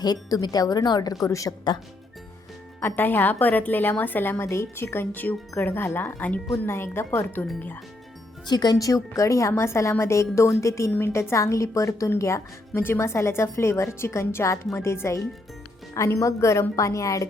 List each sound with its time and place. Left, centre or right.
0.0 s speech: left
1.2 s a woman's voice: left
2.8 s a woman's voice: left
6.7 s a woman's voice: left
8.4 s a woman's voice: left